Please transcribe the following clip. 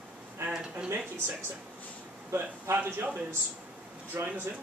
and make it sexy. But part of the job is drawing us in.